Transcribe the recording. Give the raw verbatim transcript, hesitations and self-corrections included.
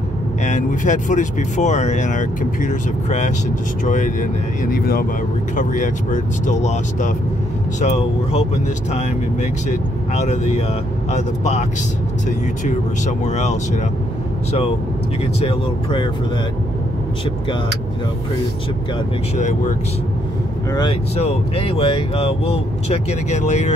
And we've had footage before, and our computers have crashed and destroyed, and, and even though I'm a recovery expert, and still lost stuff. So we're hoping this time it makes it out of the uh, out of the box to YouTube or somewhere else, you know. So you can say a little prayer for that chip god, you know, pray to the chip god, make sure that works. All right. So anyway, uh, we'll check in again later.